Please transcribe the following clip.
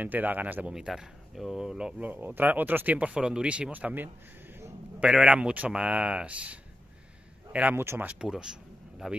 Da ganas de vomitar. Otros tiempos fueron durísimos también, pero eran mucho más puros. La vida.